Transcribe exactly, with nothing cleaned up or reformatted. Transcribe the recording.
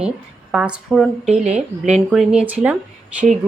পাঁচফোড়ন টেলে ব্লেন্ড করে নিয়েছিলাম, সেই।